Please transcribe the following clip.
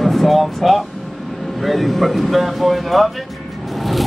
It's on top. Ready to put this bad boy in the oven.